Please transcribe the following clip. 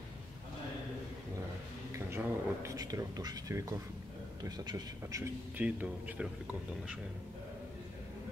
Да, кинжал от 4 до 6 веков, то есть от 6 до 4 веков до нашей эры.